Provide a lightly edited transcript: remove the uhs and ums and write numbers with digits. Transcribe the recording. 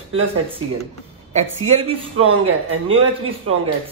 Plus HCl। HCl भी strong है, NaOH भी स्ट्रॉन्ग है।